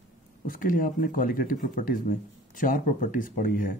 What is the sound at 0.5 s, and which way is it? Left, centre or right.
Speech, left.